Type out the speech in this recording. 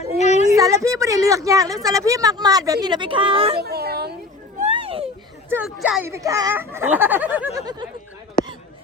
สารพี่ไม่ได้เลือกยากเลยสารพี่มักมาดแบบนี้เหรอเพคะ ถึกใจเพคะ